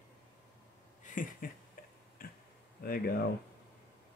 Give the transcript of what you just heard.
Legal.